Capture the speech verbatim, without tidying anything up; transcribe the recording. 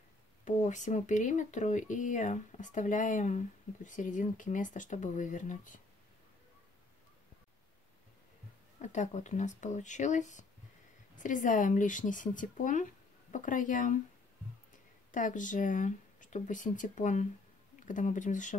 по всему периметру и оставляем в серединке место, чтобы вывернуть. Вот так вот у нас получилось. Срезаем лишний синтепон по краям. Также, чтобы синтепон, когда мы будем зашивать,